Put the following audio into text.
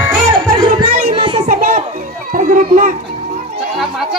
Per grupna 5 sesebot. Per grupna.